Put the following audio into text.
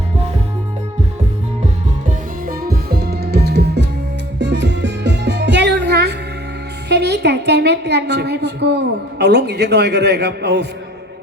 ยายรุนคะ เพลงนี้จากใจแม่เตือนมอบให้พ่อโก้ เอาลงอีกจักหน่อยก็ได้ครับ เอา